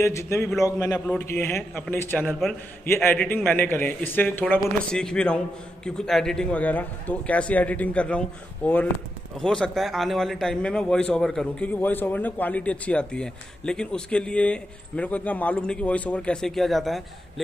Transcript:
जितने भी ब्लॉग मैंने अपलोड किए हैं अपने इस चैनल पर, ये एडिटिंग मैंने करे हैं। इससे थोड़ा बहुत मैं सीख भी रहा हूँ कि कुछ एडिटिंग वगैरह, तो कैसी एडिटिंग कर रहा हूँ। और हो सकता है आने वाले टाइम में मैं वॉइस ओवर करूँ, क्योंकि वॉइस ओवर में क्वालिटी अच्छी आती है, लेकिन उसके लिए मेरे को इतना मालूम नहीं कि वॉइस ओवर कैसे किया जाता है।